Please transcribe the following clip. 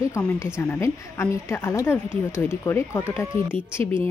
কমেন্টে জানাবেন। আমি একটা আলাদা ভিডিও তৈরি করে কতটা কি দিচ্ছি বিরিয়ানি।